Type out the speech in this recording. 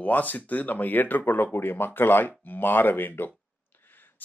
வாசித்து நம்ம ஏற்றுக்கொள்ளக்கூடிய மக்களாய் மாற வேண்டும்.